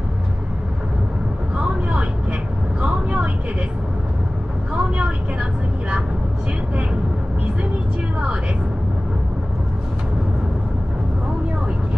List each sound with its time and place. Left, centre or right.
1.6 s vehicle: right
4.7 s vehicle: centre